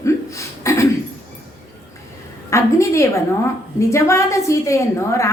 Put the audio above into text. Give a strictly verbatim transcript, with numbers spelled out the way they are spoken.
ಅಗ್ನಿದೇವನು ನಿಜವಾದ ಸೀತೆಯನ್ನು.